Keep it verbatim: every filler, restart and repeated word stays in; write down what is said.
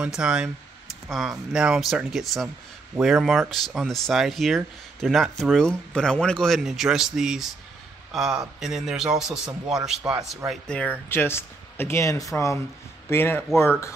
One time. Um, now I'm starting to get some wear marks on the side here. They're not through, but I want to go ahead and address these. Uh, and then there's also some water spots right there. Just again from being at work.